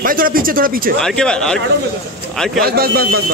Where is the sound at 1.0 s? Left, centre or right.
Centre.